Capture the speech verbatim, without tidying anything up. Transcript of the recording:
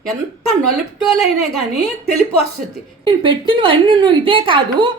ఎంత నలుపుటోలైనా కానీ తెలుపు వస్తుంది. నేను పెట్టినవన్నీ ఇదే కాదు.